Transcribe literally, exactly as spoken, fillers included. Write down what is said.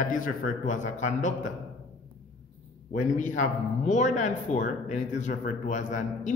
That is referred to as a conductor. When we have more than four, then it is referred to as an